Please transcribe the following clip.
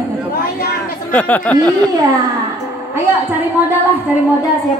Iya. Ayo cari modal lah, cari modal siapa.